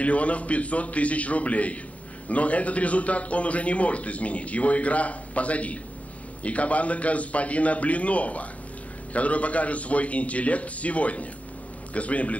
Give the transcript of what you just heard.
Миллионов 500 тысяч рублей. Но этот результат он уже не может изменить. Его игра позади. И команда господина Блинова, которая покажет свой интеллект сегодня. Господин Блинов.